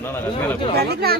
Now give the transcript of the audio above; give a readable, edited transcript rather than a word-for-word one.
నాకు అందుకే.